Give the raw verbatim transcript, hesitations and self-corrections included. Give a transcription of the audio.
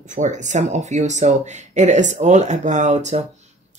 For some of you. So it is all about uh,